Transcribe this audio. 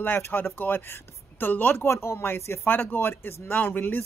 Life, child of God. The Lord God Almighty, Father God, is now releasing.